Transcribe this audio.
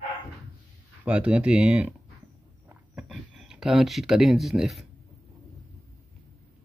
Pa 31 48 99.